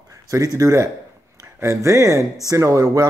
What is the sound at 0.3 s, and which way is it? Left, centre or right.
Speech, right.